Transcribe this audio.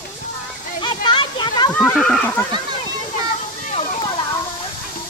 哎，赶快夹到。有过劳吗？